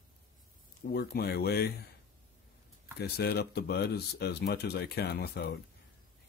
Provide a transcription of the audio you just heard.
Work my way, like I said, up the bud as much as I can without